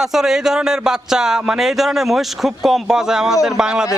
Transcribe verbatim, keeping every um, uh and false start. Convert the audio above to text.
আসলে এই ধরনের বাচ্চা, মানে এই ধরনের মহিষ খুব কম পাওয়া যায় আমাদের বাংলাদেশ।